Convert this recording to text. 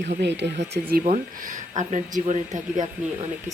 হবে, এটাই হচ্ছে জীবন। আপনার জীবনের তাগিদে আপনি অনেক কিছু।